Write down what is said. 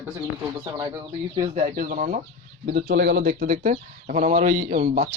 IPS কিন্তু চলতেছে। এখন আইপিএস ইউপিএস দিয়ে আইপিএস বানানো, বিদ্যুৎ চলে গেল দেখতে দেখতে। এখন আমার ওই বাচ্চা।